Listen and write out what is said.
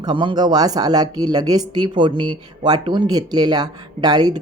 खमंग वास आला की लगेच ती फोडणी वाटून घेतलेल्या डाळीत.